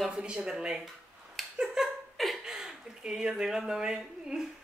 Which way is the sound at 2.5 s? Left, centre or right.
Centre.